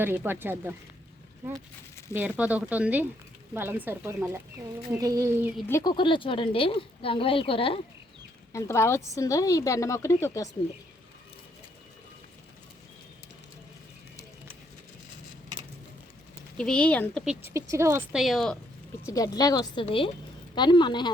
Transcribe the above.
Repot చేద్దాం. బీరపోద ఒకటి ఉంది, బలం సరిపోదు మళ్ళీ. ఇంకా ఈ ఇడ్లీ కుక్కర్లో చూడండి గంగవాయిల కూర ఎంత బాగా వస్తుందో. ఈ బెండ మొక్కని తొక్కేస్తుంది. ఇవి ఎంత పిచ్చి పిచ్చిగా వస్తాయో, పిచ్చి గడ్డిలాగా వస్తుంది. కానీ మన